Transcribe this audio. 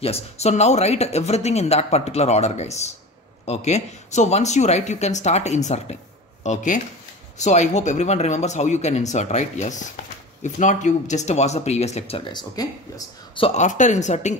Yes. So now write everything in that particular order, guys. Okay. So once you write, you can start inserting. Okay. So I hope everyone remembers how you can insert, right? Yes. If not, you just watch the previous lecture, guys. Okay. Yes. So after inserting